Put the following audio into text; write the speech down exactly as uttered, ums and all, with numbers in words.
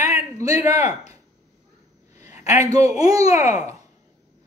And lit up. And Geula.